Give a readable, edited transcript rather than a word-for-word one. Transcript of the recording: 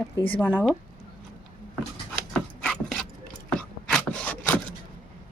Piece বানাবো।